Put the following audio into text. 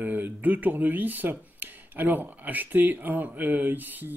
Deux tournevis. Alors, acheter un ici.